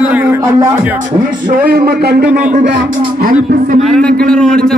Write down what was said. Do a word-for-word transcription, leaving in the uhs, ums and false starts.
അല്ല, ഈ ഷോയൊന്ന് കണ്ടു നോക്കുക. അല്പസമയം. മരണക്കിണർ ഓടിച്ച.